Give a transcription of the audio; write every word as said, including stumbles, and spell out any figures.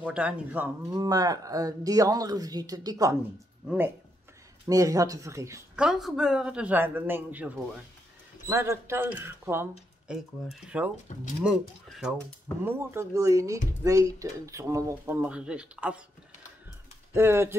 Hoort daar niet van. Maar uh, die andere visite, die kwam niet. Nee. Mary had te vergist. Kan gebeuren, daar zijn we mensen voor. Maar dat ik thuis kwam, ik was zo moe, zo moe, dat wil je niet weten. Het stond nog van mijn gezicht af. Uh, te